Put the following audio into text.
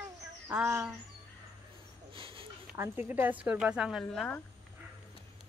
आं, आनी तिका टेस्ट करपा सांगल ना.